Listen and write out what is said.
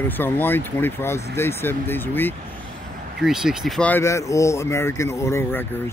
It's online 24 hours a day, 7 days a week, 365 at All American Auto Wreckers.